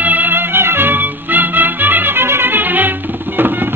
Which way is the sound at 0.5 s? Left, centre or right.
Right.